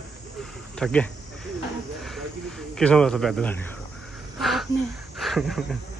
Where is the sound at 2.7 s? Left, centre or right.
Centre.